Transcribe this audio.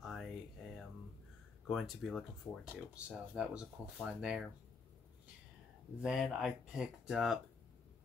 I am going to be looking forward to. So that was a cool find there. Then I picked up